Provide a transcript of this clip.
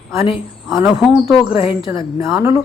అని అనుభవంతో గ్రహించిన జ్ఞానులు.